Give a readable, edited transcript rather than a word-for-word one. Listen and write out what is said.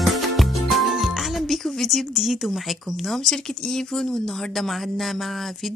أهلا بيكم في فيديو جديد ومعاكم نام شركة ايفون، والنهارده معانا مع فيديو.